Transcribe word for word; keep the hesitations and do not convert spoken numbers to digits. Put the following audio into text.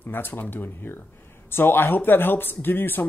And that's what I'm doing here. So I hope that helps give you some